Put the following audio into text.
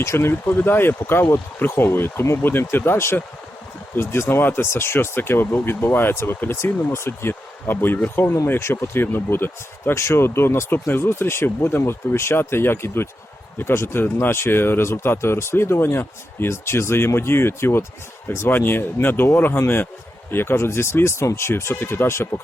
Нічого не відповідає, поки от приховують. Тому будемо йти далі, дізнаватися, що ж таке відбувається в апеляційному суді або і Верховному, якщо потрібно буде. Так що до наступних зустрічей будемо сповіщати, як ідуть, як кажуть, наші результати розслідування і чи взаємодіють ті от так звані недооргани, як кажуть, зі слідством, чи все-таки далі.